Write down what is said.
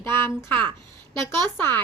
ดำค่ะ แล้วก็สาย